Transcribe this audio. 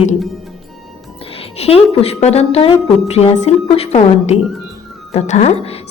সেই পুষ্পদন্তৰে পুত্ৰী আছিল পুষ্পৱন্তী তথা।